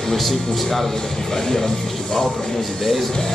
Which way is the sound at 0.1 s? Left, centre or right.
Centre.